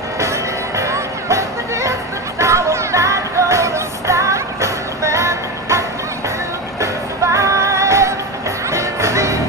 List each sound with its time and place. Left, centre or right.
0.2 s music: right